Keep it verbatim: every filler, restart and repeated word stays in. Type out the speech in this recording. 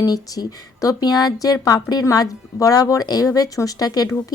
নিচ্ছি। তো পেঁয়াজের পাপড়ির মাঝ বরাবর এইভাবে ছুঁচটাকে ঢুকিয়ে।